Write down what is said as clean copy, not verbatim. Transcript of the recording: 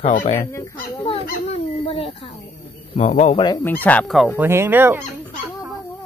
ເຂົ້າໄປ. ບໍ່ ມັນບໍ່ໄດ້ເຂົ້າ. ບໍ່ ເວົ້າບໍ່ໄດ້ ແມງສາບເຂົ້າພໍແຮງແລ້ວ.